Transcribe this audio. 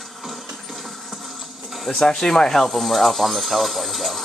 This actually might help when we're up on the teleporter, though.